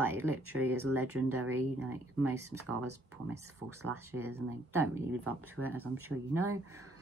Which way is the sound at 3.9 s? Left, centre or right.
Centre.